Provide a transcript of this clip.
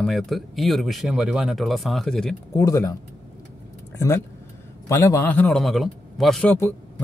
സമയത്ത് ഈ ഒരു വിഷയം വരുവാനായിട്ടുള്ള സാഹചര്യം കൂടുതലാണ്. എന്നാൽ പല വാഹന ഉടമകളും വർക്ക്ഷോപ്പ്